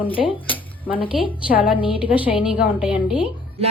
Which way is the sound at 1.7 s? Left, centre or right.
Centre.